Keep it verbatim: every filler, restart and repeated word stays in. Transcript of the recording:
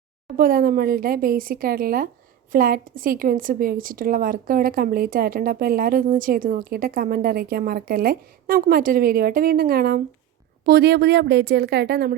അപ്പോൾ ഇതാ നമ്മളുടെ ബേസിക് ആയിട്ടുള്ള ഫ്ലാറ്റ് സീക്വൻസ് ഉപയോഗിച്ചിട്ടുള്ള വർക്ക് ഇവിടെ കംപ്ലീറ്റ് ആയിട്ടുണ്ട്. അപ്പോൾ എല്ലാവരും ഇതൊന്ന് ചെയ്ത് നോക്കിയിട്ട് കമൻറ്റ് അറിയിക്കാൻ മറക്കല്ലേ. നമുക്ക് മറ്റൊരു വീഡിയോ ആയിട്ട് വീണ്ടും കാണാം. പുതിയ പുതിയ അപ്ഡേറ്റുകൾക്കായിട്ട് നമ്മുടെ